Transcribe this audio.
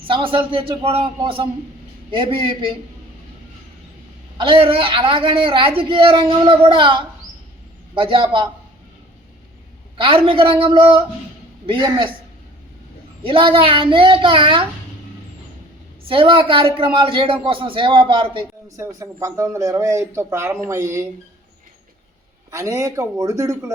సమస్యలు తీర్చుకోవడం కోసం ఏబీవీపీ, అలాగనే రాజకీయ రంగంలో కూడా భాజపా, కార్మిక రంగంలో బిఎంఎస్, ఇలాగా అనేక సేవా కార్యక్రమాలు చేయడం కోసం సేవా భారతి సేవ సంఘం 1925తో ప్రారంభమయ్యి అనేక ఒడిదుడుకుల.